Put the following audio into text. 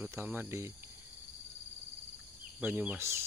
Terutama di Banyumas.